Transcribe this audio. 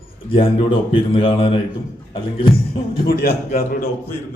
ധ്യാന്റെ കൂടെ ഒപ്പം ഇരുന്ന് കാണാനായിട്ടും അല്ലെങ്കിൽ ഒരുകൂടി ആൾക്കാരുടെ കൂടെ ഒപ്പം ഇരുന്ന്.